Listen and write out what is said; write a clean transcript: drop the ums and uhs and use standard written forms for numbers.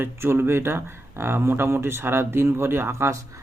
চলবে এটা। মোটামুটি সারা দিনভরই আকাশ।